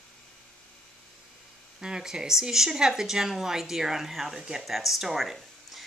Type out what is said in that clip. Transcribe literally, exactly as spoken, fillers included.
Okay, so you should have the general idea on how to get that started.